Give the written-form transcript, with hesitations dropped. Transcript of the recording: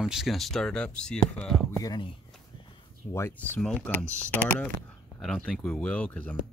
I'm just gonna start it up, see if we get any white smoke on startup. I don't think we will because I'm